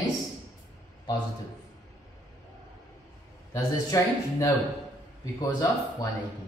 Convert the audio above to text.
Is positive. Does this change? No, because of 180.